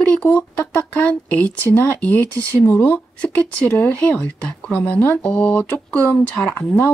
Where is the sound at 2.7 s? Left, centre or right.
Left.